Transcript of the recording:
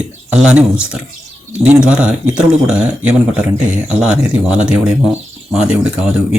అల్లానే ఉంచుతారు. దీని ద్వారా ఇతరులు కూడా ఏమనుకుంటారంటే అల్లా అనేది వాళ్ళ దేవుడేమో, మా దేవుడు కాదు.